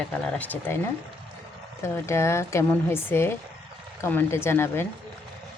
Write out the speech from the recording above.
Colour আসছে, তাই না? তো এটা কেমন হয়েছে কমেন্টে জানাবেন।